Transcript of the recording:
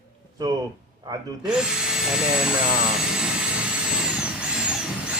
So I do this, and then.